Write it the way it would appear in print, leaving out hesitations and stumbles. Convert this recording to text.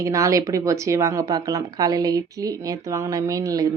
இன்றைக்கி நாள் எப்படி போச்சு வாங்க பார்க்கலாம். காலையில் இட்லி, நேற்று வாங்கின மீனில்.